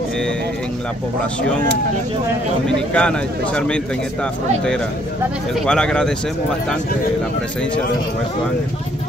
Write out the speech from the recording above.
En la población dominicana, especialmente en esta frontera, el cual agradecemos bastante la presencia de Roberto Ángel.